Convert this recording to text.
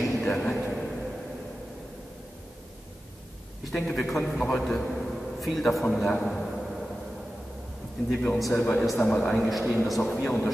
Der Rettung. Ich denke, wir könnten heute viel davon lernen, indem wir uns selber erst einmal eingestehen, dass auch wir unter